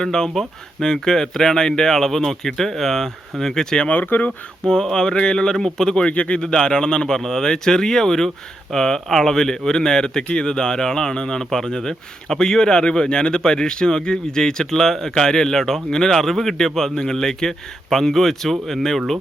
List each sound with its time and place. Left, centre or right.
0.0 s speech: centre
3.8 s speech: left
4.6 s speech: centre
5.5 s speech: centre
5.8 s speech: centre
6.1 s speech: left; by 19.2 s centre